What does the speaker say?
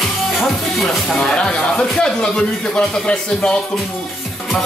Quanto dura sta merda? No, raga, ma perché dura 2 minuti e 43 sembra 8 minuti? Ma